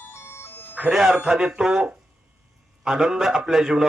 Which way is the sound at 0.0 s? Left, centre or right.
Left.